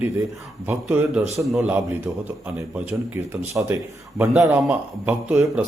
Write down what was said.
મંદિરે ભક્તોએ દર્શનનો લાભ લીધો હતો અને ભજન કીર્તન સાથે ભંડારામાં ભક્તોએ.